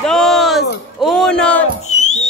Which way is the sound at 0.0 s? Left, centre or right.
Centre.